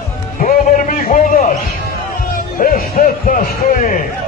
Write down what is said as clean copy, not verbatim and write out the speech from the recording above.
Dobar bik vozač. E šteta što je.